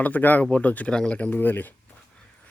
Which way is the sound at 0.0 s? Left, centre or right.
Left.